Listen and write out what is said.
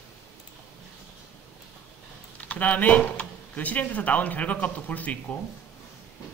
그 다음에 그 실행돼서 나온 결과값도 볼 수 있고.